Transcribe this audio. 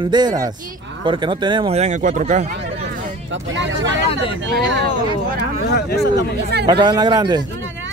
Banderas, porque no tenemos allá en el 4K. ¿Cuánto en la grande?